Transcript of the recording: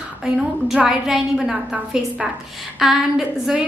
You know, dry dry नहीं बनाता face pack. And Zoe.